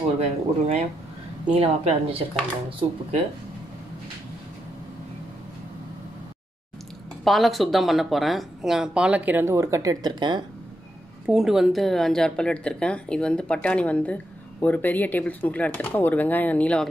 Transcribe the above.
ஒரு வெங்காயம் நீல வாக்கில் அரிஞ்சு வச்சுருக்கேன் அந்த சூப்புக்கு. பாலக் சூப் தான் பண்ண போகிறேன். பாலக்கீரை வந்து ஒரு கட்டு எடுத்திருக்கேன். பூண்டு வந்து 5-6 பல் எடுத்திருக்கேன். இது வந்து பட்டாணி வந்து ஒரு பெரிய டேபிள் ஸ்பூனுக்குள்ளே எடுத்திருக்கேன். ஒரு வெங்காயம் நீல வாக்கில்.